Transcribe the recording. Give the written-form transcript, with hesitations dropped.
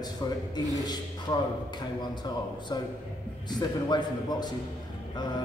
For English Pro K1 title. So stepping away from the boxing,